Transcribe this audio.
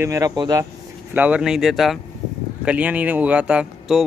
मेरा पौधा फ्लावर नहीं देता, कलियां नहीं उगाता, तो।